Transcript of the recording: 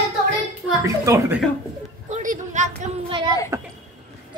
तोड़ देगा। तोड़ ही दूंगा आपका मुंह।